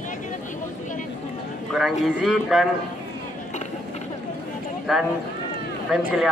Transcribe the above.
Kurang gizi dan.